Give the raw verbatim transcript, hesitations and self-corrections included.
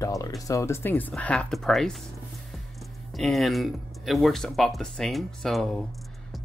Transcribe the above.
So this thing is half the price and it works about the same. So.